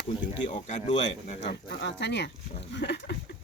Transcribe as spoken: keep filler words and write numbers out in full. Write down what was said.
คุณถึงพี่ออกัสด้วยนะครับ เอาออกซะเนี่ย